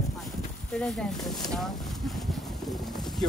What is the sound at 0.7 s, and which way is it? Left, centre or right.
Speech, centre.